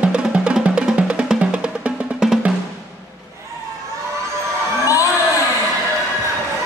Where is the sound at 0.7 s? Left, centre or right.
Centre.